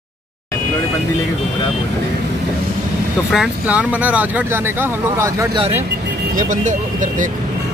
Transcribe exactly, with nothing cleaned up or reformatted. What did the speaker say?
बंदी लेके घूम रहा है। तो फ्रेंड्स प्लान बना राजघाट जाने का, हम लोग राजघाट जा रहे हैं। ये बंदे इधर देख।